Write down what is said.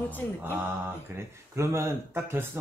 찐 느낌? 아, 그래? 그러면 딱 결승.